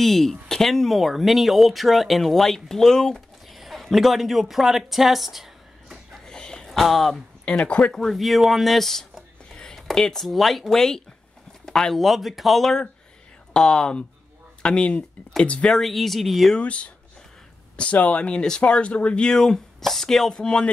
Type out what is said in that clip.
The Kenmore Mini Ultra in light blue. I'm gonna go ahead and do a product test and a quick review on this. It's lightweight. I love the color. I mean, it's very easy to use. So, I mean, as far as the review, scale from 1 to